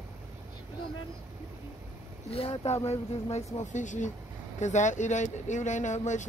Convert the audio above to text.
It don't matter. You can eat. Yeah, I thought maybe just make some more fishy, cause it ain't that much.